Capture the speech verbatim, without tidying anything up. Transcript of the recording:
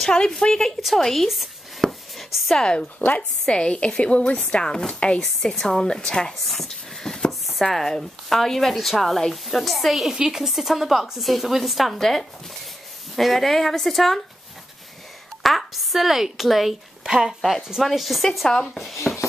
Charlie, before you get your toys. So, let's see if it will withstand a sit-on test. So, are you ready, Charlie? Do you want to see if you can sit on the box and see if it will withstand it? Are you ready? Have a sit on. Absolutely perfect. He's managed to sit on.